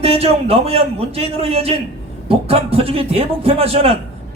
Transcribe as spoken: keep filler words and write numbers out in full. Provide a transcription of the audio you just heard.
김대중, 노무현, 문재인으로 이어진 북한 퍼주기 대북평화쇼는.